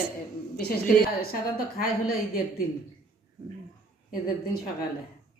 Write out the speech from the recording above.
বিশেষ করে সাধারণত খাই হলো ঈদের দিন, ঈদের দিন সকালে।